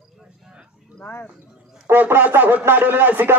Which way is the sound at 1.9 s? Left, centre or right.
Right.